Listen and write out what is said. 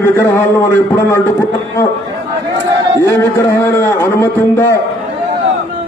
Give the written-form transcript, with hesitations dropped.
విగ్రహాలను మనం ఎప్పుడన్నా అడ్డుకుంటున్నామా? ఏ విగ్రహాన్ని అనుమతి ఉందా?